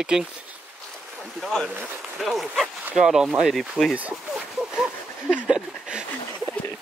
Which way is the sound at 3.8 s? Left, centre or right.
Right.